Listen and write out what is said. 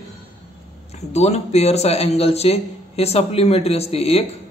दोन पेअर्स आहे अँगलचे, हे सप्लिमेंटरी असते एक.